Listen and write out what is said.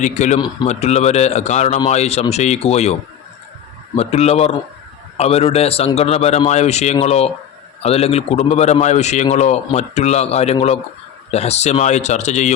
ഒരിക്കലും മറ്റുള്ളവരെ അകാരണമായി സംശയിക്കുകയോ മറ്റുള്ളവർ അവരുടെ സംഘടനാപരമായ വിഷയങ്ങളോ അതല്ലെങ്കിൽ കുടുംബപരമായ വിഷയങ്ങളോ മറ്റുള്ള കാര്യങ്ങളോ രഹസ്യമായി ചർച്ച.